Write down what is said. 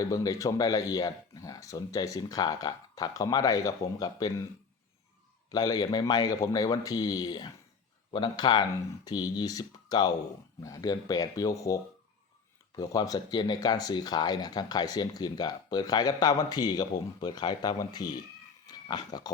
เบิ่งได้ชมรายละเอียดนะฮะสนใจสินค้ากะทักเข้ามาได้กับผมกับเป็น รายละเอียดใหม่ๆกับผมในวันที่ วันอังคารที่ 29นะเดือน 8 ปี 66 เพื่อความชัดเจนในการซื้อขายนะทางขายเซียนคืนก็เปิดขายกันตามวันที่กับผม เปิดขายตามวันที่ อ่ะก็ขอ